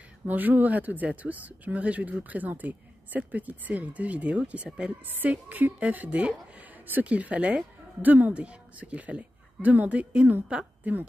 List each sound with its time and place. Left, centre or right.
0.3 s speech: right
8.0 s a woman's voice: right